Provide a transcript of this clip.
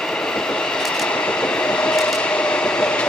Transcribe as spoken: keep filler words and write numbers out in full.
(no speech)